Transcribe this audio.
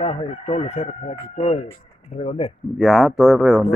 Abajo de todos los cerros aquí, todo el redondel. Ya, todo el redondel.